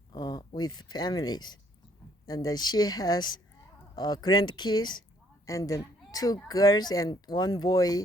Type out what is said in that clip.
with families. And she has grandkids and two girls and one boy.